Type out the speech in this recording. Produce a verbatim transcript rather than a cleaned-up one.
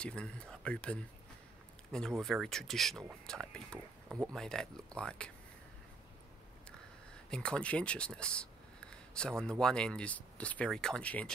And open, and then who are very traditional type people, and what may that look like. Then conscientiousness. So on the one end is just very conscientious.